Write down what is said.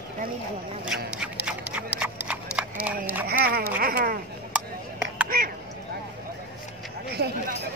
Nó đi ruộng.